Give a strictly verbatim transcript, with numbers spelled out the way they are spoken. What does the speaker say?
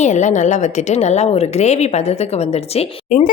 எல்லாம் நல்லா வற்றிட்டு நல்லா ஒரு கிரேவி பதத்துக்கு வந்துடுச்சு. இந்த.